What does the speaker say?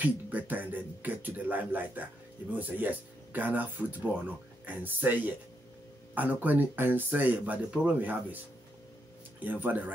Better and then get to the limelight a yɛbɛhu sɛ yes, Ghana football no ɛnsɛyɛ anokwani ɛnsɛyɛ, but the problem we have is yɛmfa the right.